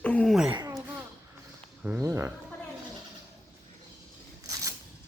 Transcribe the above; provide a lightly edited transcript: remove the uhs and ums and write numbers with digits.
โอ้ย เออ